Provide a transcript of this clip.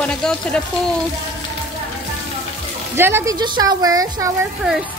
Wanna go to the pool? Jella, did you shower? Shower first.